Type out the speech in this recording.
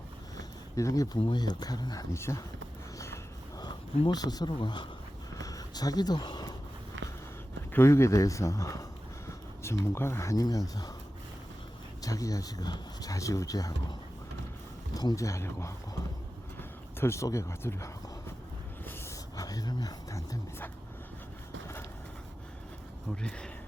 이런 게 부모의 역할은 아니죠. 부모 스스로가 자기도 교육에 대해서 전문가가 아니면서 자기 자식을 좌지우지하고 통제하려고 하고 틀 속에 가두려 하고 이러면 안 됩니다. 우리.